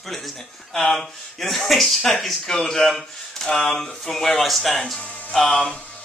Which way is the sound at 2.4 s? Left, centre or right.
Centre.